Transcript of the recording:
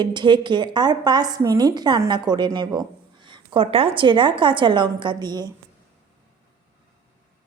ঢেকে আর 5 মিনিট রান্না করে নেব কটা চেরা কাঁচা লঙ্কা দিয়ে।